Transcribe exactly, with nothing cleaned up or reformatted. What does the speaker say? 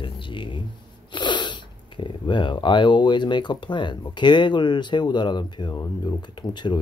되는지. Okay, well, I always make a plan. 뭐 계획을 세우다라는 표현 이렇게 통째로.